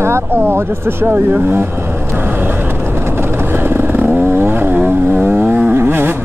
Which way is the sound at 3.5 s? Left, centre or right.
Right.